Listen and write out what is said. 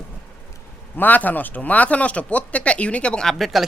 মাথা নষ্ট, মাথা নষ্ট, প্রত্যেকটা ইউনিক এবং আপডেট কালেকশন।